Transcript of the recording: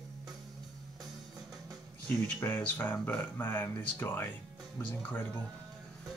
Huge Bears fan, but man, this guy was incredible.